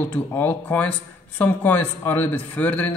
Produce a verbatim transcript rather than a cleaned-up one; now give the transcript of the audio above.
To all coins. Some coins are a little bit further in.